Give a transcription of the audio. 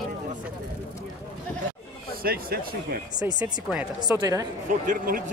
650. 650. Solteira, né? Solteira, no Rio.